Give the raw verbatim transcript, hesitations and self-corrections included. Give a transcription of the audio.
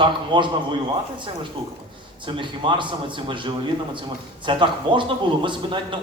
Так можна воювати цими штуками, цими хімарсами, цими джавелінами, цими. Це так можна було? Ми собі навіть не.